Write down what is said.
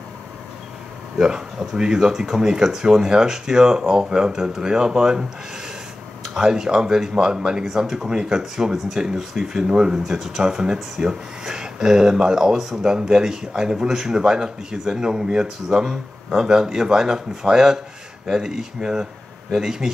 Ja, also wie gesagt, die Kommunikation herrscht hier, auch während der Dreharbeiten. Heiligabend werde ich mal meine gesamte Kommunikation, wir sind ja Industrie 4.0, wir sind ja total vernetzt hier, mal aus und dann werde ich eine wunderschöne weihnachtliche Sendung mir zusammen, na, während ihr Weihnachten feiert, werde ich mich